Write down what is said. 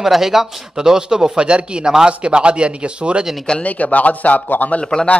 रहेगा। तो दोस्तों वो फजर की नमाज के बाद यानी कि सूरज निकलने के बाद से आपको अमल पढ़ना।